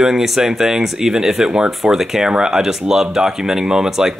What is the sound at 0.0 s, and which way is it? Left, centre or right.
Speech, centre.